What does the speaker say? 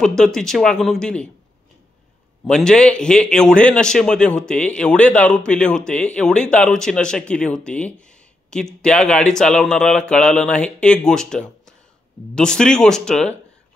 पद्धतीची वागणूक दिली. म्हणजे हे एवढे नशेमध्ये होते, एवढे दारू पिले होते, एवढी दारूची नशा केली होती की त्या गाडी चालवणाऱ्याला कळालं नाही. एक गोष्ट. दुसरी गोष्ट,